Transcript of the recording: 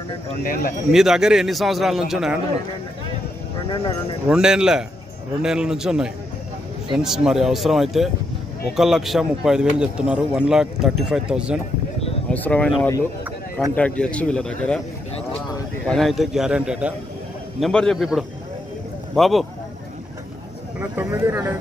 మీ దగ్గర ఎన్ని సంవత్సరాల నుంచి ఉన్నాయి అంటున్నా? రెండేళ్ళ నుంచి ఉన్నాయి. ఫ్రెండ్స్, మరి అవసరం అయితే 1,35,000 చెప్తున్నారు. 1,35,000. అవసరమైన వాళ్ళు కాంటాక్ట్ చేయొచ్చు. వీళ్ళ దగ్గర పని అయితే గ్యారంటీ అట. నెంబర్ చెప్పు ఇప్పుడు బాబు.